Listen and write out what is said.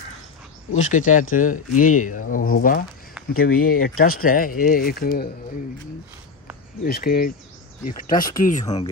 उसके तहत ये होगा कि ये एक ट्रस्ट है, ये एक इसके एक ट्रस्टीज होंगे।